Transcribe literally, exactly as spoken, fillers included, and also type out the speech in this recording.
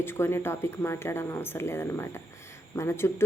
తెచ్చుకొని టాపిక్ మాట్లాడాలని అవసరం లేదనమాట. మన చుట్టూ.